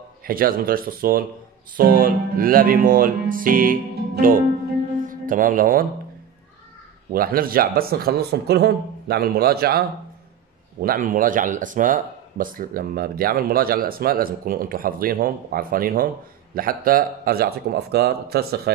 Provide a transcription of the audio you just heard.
حجاز من درجة الصول، صول، لا بيمول، سي، دو. تمام لهون؟ وراح نرجع بس نخلصهم كلهم نعمل مراجعة، ونعمل مراجعة للأسماء. بس لما بدي أعمل مراجعة للأسماء لازم تكونوا أنتم حافظينهم وعارفانينهم لحتى أرجع أعطيكم أفكار ترسخ.